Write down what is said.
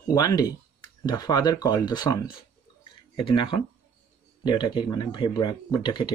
One day the father called the sons. এদিনাখন দেউতাকে মানে সেই বুঢ়া বুদ্ধ খেতি।